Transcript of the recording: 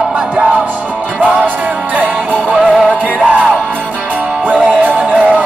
My doubts. Tomorrow's new day, we'll work it out. We'll ever know.